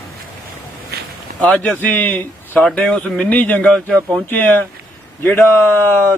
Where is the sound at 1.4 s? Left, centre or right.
Centre.